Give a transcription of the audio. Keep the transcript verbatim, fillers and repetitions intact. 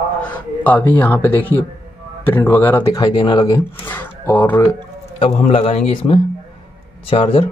अभी यहाँ पे देखिए प्रिंट वगैरह दिखाई देने लगे हैं। और अब हम लगाएंगे इसमें चार्जर।